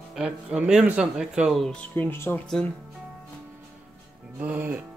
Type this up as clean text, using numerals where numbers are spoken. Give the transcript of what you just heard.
Amazon Echo screen something, but.